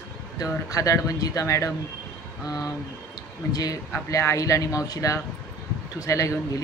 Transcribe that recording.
तर खादाड बंजिता मॅडम म्हणजे आपल्या आईला आणि मावशीला ठुसायला घेऊन गेली.